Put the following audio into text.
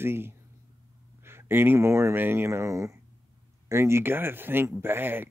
Anymore, man, you know. And you got to think back.